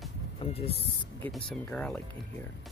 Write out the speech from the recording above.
I'm just getting some garlic in here.